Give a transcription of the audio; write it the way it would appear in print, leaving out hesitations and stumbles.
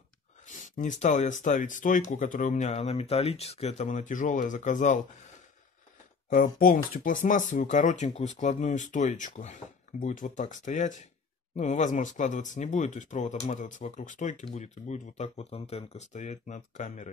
Не стал я ставить стойку, которая у меня, она металлическая, там она тяжелая. Заказал полностью пластмассовую, коротенькую складную стоечку. Будет вот так стоять. Ну, возможно, складываться не будет, то есть провод обматываться вокруг стойки будет, и будет вот так вот антенка стоять над камерой.